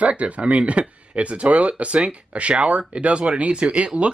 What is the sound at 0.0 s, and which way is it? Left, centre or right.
Speech, right.